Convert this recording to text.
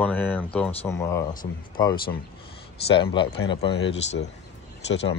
On here and throwing probably some satin black paint up under here just to touch up.